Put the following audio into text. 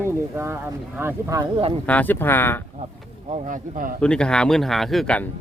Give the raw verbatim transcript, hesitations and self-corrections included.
นี่ก็อันห้าสิบห้าคือกัน ห้าสิบห้า ครับห้องห้าสิบห้า ตัวนี้ก็หาหมื่นหาคือกัน